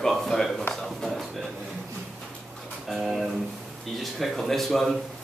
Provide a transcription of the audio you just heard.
Got a photo of myself, that is a bit annoying. You just click on this one.